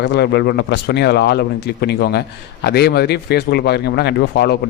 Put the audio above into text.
பக்கத்தில் பெல் பட்டனை ப்ரெஸ் பண்ணி அதில் ஆல் அப்படின்னு கிளிக் பண்ணிக்கோங்க. அதே மாதிரி ஃபேஸ்புக்கில் பார்க்குறீங்க அப்படின்னா கண்டிப்பாக ஃபாலோ பண்ணி.